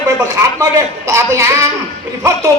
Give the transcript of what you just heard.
ไปบักขามมาเด้ ไปเอาไปยัง ไปพ่อต้ม